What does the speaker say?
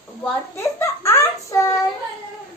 What is the answer?